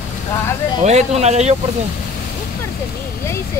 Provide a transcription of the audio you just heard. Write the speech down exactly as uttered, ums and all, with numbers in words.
ओए तू ना जाइए ऊपर से। ऊपर से नहीं, यही से।